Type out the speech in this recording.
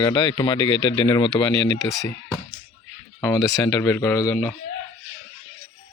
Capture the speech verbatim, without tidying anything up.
জায়গাটা একটু মাটি কেটে ড্রেনের মতো বানিয়ে নিতেছি আমাদের সেন্টার বের করার জন্য।